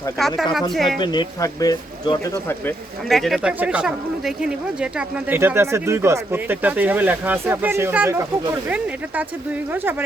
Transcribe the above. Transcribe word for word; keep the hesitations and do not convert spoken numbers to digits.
থাকবে, মানে কাতান কাতান আছে। থাকবে, নেট থাকবে, জর্জেটও থাকবে। এই যেটা আমরা একটা একটা করে থাকছে কাতান। সবগুলো দেখে নিব, যেটা আপনাদের ভালো লাগে এটাতে আছে দুই গজ, নিতে পারবেন। প্রত্যেকটাতে এইভাবে লেখা আছে, আপনার সেই অনুযায়ী টোকেনটা লক্ষ্য কাপড়গুলো নেবেন। করবেন, এটাতে আছে দুই গজ, আবার।